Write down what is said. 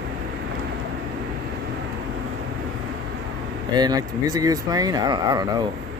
They didn't like the music he was playing. I don't know.